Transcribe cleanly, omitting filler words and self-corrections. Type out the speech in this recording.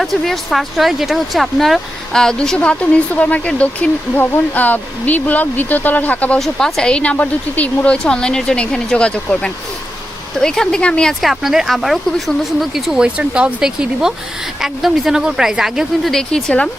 হচ্ছে viewers first choice, যেটা হচ্ছে আপনার 272 new super market, দক্ষিণ ভবন, বি ব্লক, দ্বিতীয় তলা, ঢাকা 1205। আর এই নাম্বার দুটিতে ইমো রয়েছে, অনলাইনের জন্য এখানে যোগাযোগ করবেন। তো এখান থেকে আমি আজকে আপনাদের আবারও খুবই সুন্দর সুন্দর কিছু ওয়েস্টার্ন টপস দেখিয়ে দিব, একদম রিজনেবল প্রাইস। আগেও কিন্তু দেখিয়েছিলাম।